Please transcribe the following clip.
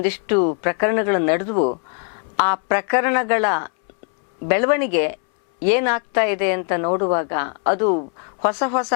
ಒಂದಿಷ್ಟು ಪ್ರಕರಣಗಳು ನಡೆದವು. ಆ ಪ್ರಕರಣಗಳ ಬೆಳವಣಿಗೆ ಏನಾಗ್ತಾ ಇದೆ ಅಂತ ನೋಡುವಾಗ ಅದು ಹೊಸ ಹೊಸ.